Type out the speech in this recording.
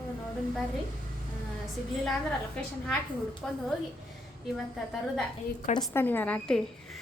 ನೋಡೋಣ ಬರ್ರಿ. ಸಿಗ್ಲಿಲ್ಲ ಅಂದ್ರೆ ಲೊಕೇಶನ್ ಹಾಕಿ ಹುಡ್ಕೊಂಡು ಹೋಗಿ ಇವತ್ತು ತರುದ. ಈಗ ಕಡಿಸ್ತಾನೆ ರಾಟಿ.